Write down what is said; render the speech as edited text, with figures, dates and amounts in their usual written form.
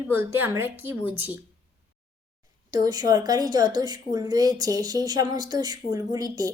বলতে আমরা কী বুঝি? তো সরকারি যত স্কুল রয়েছে, সেই সমস্ত স্কুলগুলিতে।